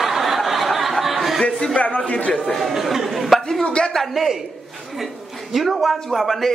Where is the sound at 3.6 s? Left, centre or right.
Left.